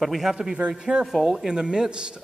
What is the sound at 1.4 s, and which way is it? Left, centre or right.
Speech, centre.